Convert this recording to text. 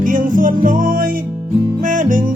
พียงส่วนน้อย แม้หนึ่ง